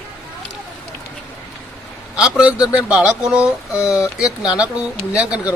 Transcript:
આ પ્રયોગ દરમિયાન બાળકોનો એક નાનકડું મૂલ્યાંકન.